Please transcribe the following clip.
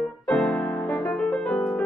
(no speech)